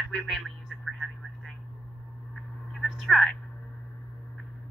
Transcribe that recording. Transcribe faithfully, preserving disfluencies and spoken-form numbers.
We mainly use it for heavy lifting. Give it a try.